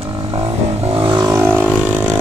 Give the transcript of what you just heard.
(no speech)